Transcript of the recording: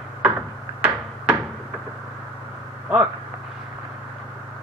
Fuck.